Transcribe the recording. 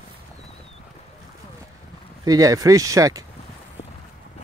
Figyelj, frissek.